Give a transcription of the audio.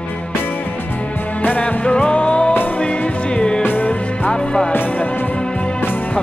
And after all these years, I find